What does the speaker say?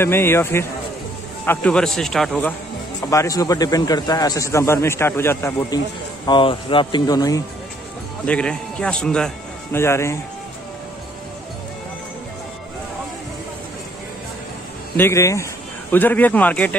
में या फिर अक्टूबर से स्टार्ट होगा। अब बारिश के ऊपर डिपेंड करता है, ऐसे सितंबर में स्टार्ट हो जाता है बोटिंग और राफ्टिंग दोनों ही। देख रहे हैं क्या सुंदर नज़ारे हैं। देख रहे हैं उधर भी एक मार्केट है।